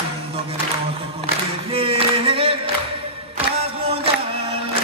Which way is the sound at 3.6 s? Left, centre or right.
Centre.